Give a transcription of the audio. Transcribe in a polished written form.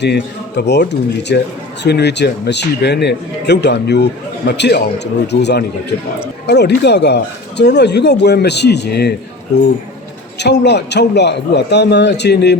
တင်သဘောတူညီချက်ဆွေးနွေးချက်မရှိဘဲနဲ့လုပ်တာမျိုးမဖြစ်အောင်ကျွန်တော်တို့စူးစမ်းနေတာဖြစ်ပါတယ်။အဲ့တော့အဓိကကကျွန်တော်တို့ရွေးကောက်ပွဲမရှိရင်ဟို6လ6လအခုကသာမန်အခြေအနေ။